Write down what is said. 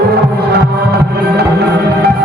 Swami.